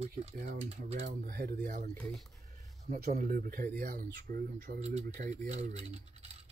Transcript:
Wick it down around the head of the Allen key. I'm not trying to lubricate the Allen screw, I'm trying to lubricate the O-ring.